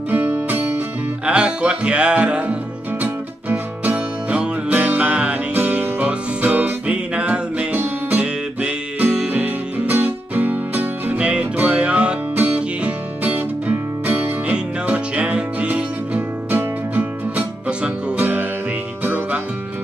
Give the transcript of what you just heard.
Acqua chiara, con le mani posso finalmente bere. Nei tuoi occhi innocenti posso ancora ritrovare.